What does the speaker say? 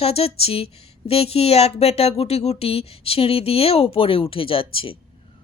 সাজাচ্ছি, দেখি এক বেটা গুটি গুটি সিঁড়ি দিয়ে ওপরে উঠে যাচ্ছে।